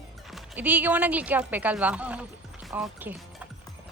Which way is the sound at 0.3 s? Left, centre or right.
Centre.